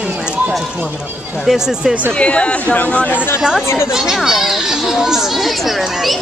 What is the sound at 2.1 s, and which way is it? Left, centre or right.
Speech, left.